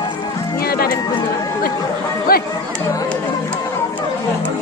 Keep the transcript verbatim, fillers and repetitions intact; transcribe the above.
यहाँ बाटो। ओइ।